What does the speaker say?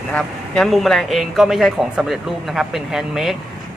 นะครับงั้นบูมแมลงเองก็ไม่ใช่ของสำเร็จรูปนะครับ เป็น handmade.